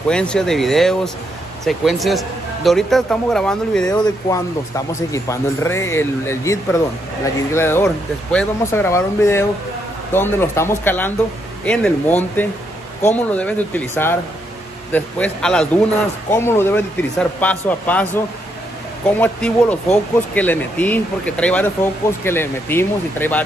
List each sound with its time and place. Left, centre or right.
0.1 s speech: centre